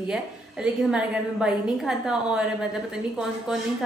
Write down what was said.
है, लेकिन हमारे घर में भाई नहीं खाता और मतलब पता नहीं कौन कौन नहीं खाता।